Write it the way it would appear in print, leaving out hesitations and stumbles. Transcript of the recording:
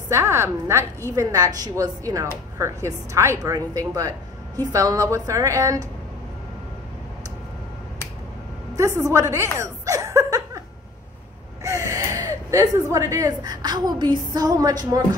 Sam. Not even that she was, you know, his type or anything, but he fell in love with her, and this is what it is. This is what it is. I will be so much more